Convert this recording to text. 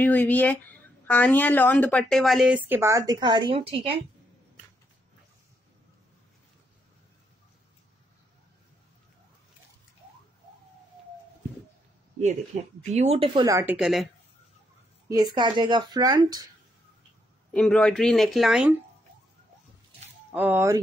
हुई हुई है। हानिया लॉन दुपट्टे वाले इसके बाद दिखा रही हूँ, ठीक है। ये देखें, ब्यूटीफुल आर्टिकल है। ये इसका आ जाएगा front, embroidery neckline और।